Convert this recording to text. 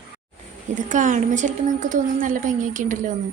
ഇത് കാണുമ്പോൾ ചിലപ്പോൾ നിങ്ങൾക്ക് തോന്നും നല്ല ഭംഗിയൊക്കെ ഉണ്ടല്ലോ എന്ന്.